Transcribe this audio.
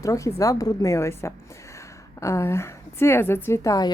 Трохи забруднилися. Це зацвітає.